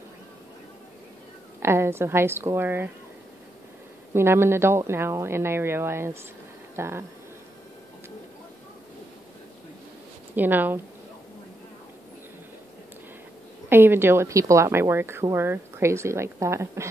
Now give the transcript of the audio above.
As a high schooler, I mean, I'm an adult now, and I realize that, you know, I even deal with people at my work who are crazy like that.